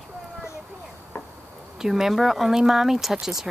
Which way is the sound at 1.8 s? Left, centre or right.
Centre.